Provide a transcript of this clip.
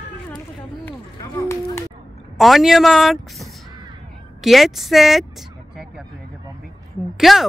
On your marks, get set, go.